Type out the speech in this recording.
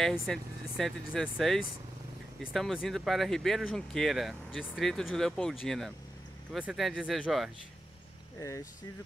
BR-116, estamos indo para Ribeira Junqueira, distrito de Leopoldina. O que você tem a dizer, Jorge? Estive